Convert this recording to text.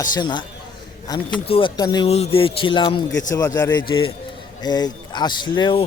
আসে না। আমি কিন্তু একটা নিউজ দিয়েছিলাম গেছে বাজারে যে আসলেও।